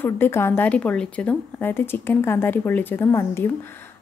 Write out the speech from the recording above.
Food കാന്താരി പൊള്ളിച്ചതും, അതായത് chicken കാന്താരി പൊള്ളിച്ചതും മന്തിയും.